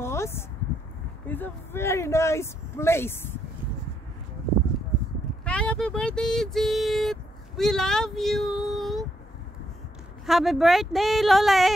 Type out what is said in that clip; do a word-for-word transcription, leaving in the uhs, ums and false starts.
It's a very nice place. Hi, happy birthday, Ejit! We love you! Happy birthday, Lola.